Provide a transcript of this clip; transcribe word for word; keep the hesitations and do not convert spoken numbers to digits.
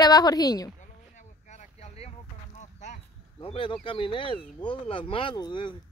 Le va, Jorginho? Yo lo vine a buscar aquí al Info, pero no está. No, hombre, no camines, vos las manos.